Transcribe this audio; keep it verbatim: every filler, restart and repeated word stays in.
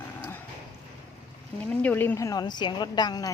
อันนี้มันอยู่ริมถนนเสียงรถดังหน่อย